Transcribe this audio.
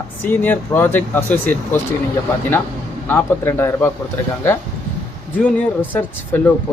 Senior project associate போஸ்ட்டுக்கு நீங்கள் பார்த்தீங்கன்னா 42,000 ரூபாய் கொடுத்துருக்காங்க. Junior research fellow.